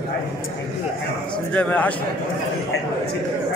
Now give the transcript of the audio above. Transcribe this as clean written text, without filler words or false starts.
ما عادش.